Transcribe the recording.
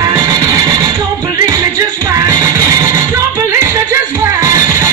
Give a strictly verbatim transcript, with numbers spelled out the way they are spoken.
Don't believe me, just watch. Don't believe me, just watch.